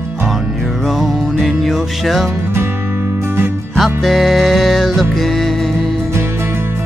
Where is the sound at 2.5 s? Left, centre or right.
Right.